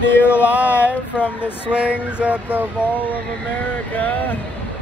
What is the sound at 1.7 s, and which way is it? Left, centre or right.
Speech, right.